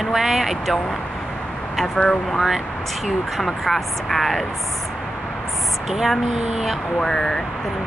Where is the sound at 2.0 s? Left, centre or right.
Left.